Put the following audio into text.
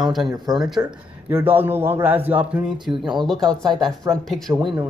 On your furniture. Your dog no longer has the opportunity to, look outside that front picture window.